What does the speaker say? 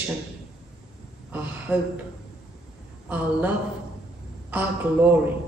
Our hope, our love, our glory.